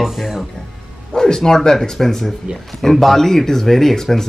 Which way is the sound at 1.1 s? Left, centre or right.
Centre.